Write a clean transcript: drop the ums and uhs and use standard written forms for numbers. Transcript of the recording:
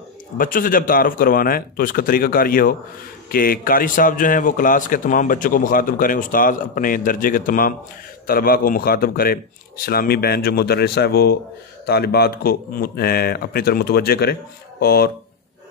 बच्चों से जब तारुफ़ करवाना है तो इसका तरीक़ाकार ये हो कि कारी साहब जो हैं वो क्लास के तमाम बच्चों को मुखातब करें, उस्ताद अपने दर्जे के तमाम तलबा को मुखातब करें, इस्लामी बहन जो मुदर्रिसा है वो तालिबात को अपनी तरफ मुतवज्जह करे और।